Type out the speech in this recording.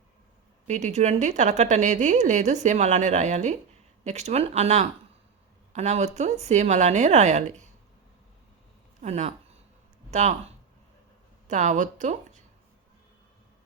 వీటికి చూడండి తలకట్టు అనేది లేదు, సేమ్ అలానే రాయాలి. నెక్స్ట్ వన్ అనా, అనా ఒత్తు సేమ్ అలానే రాయాలి. అనా. తా, తా ఒత్తు.